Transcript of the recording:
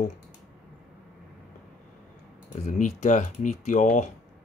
There's the Meteor.